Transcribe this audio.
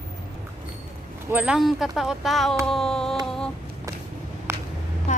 Walang katao-tao.